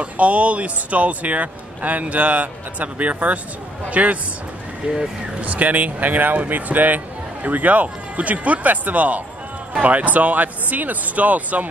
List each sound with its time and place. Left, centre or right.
0.0 s speech: right
4.8 s speech: right
5.4 s speech: right